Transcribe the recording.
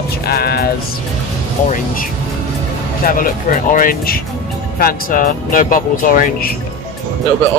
As orange. Let's have a look for an orange Fanta, no bubbles orange. A little bit of